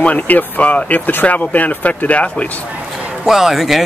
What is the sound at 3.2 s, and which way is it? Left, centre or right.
Speech, centre.